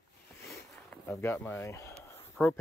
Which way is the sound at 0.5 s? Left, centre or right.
Centre.